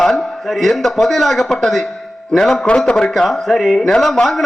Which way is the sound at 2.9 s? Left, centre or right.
Centre.